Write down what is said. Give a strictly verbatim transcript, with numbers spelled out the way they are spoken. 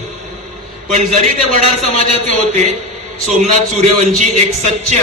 पण जरी ते वडार समाजाचे होते, सोमनाथ सूर्यवंशी एक सच्चे.